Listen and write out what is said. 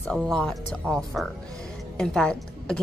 A lot to offer. In fact, again,